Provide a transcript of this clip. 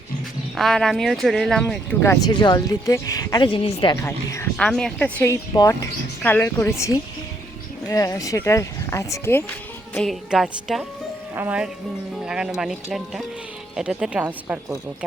আর আমিও চলে এলাম একটু গাছে জল দিতে। একটা জিনিস দেখায়, আমি একটা সেই পট কালার করেছি, সেটার আজকে এই গাছটা আমার লাগানো মানি প্ল্যান্টটা এটাতে ট্রান্সফার করব।